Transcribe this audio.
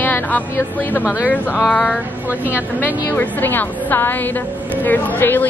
And obviously the mothers are looking at the menu. We're sitting outside. There's Jaylee